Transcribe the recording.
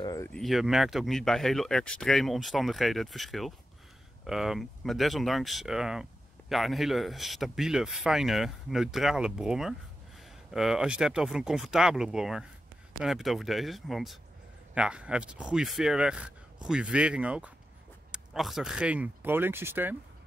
Je merkt ook niet bij hele extreme omstandigheden het verschil. Maar desondanks ja, een hele stabiele, fijne, neutrale brommer. Als je het hebt over een comfortabele brommer, dan heb je het over deze. Want ja, hij heeft goede veerweg, goede vering ook. Achter geen ProLink systeem.